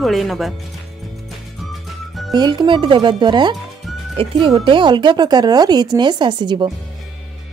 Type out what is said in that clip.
ଗୋଳେଇ ନେବା। Milk made ଦେବା ଦ୍ୱାରା ଏଥିରେ ଗୋଟେ ଅଲଗା ପ୍ରକାରର ରିଚନେସ୍ ଆସିଯିବ।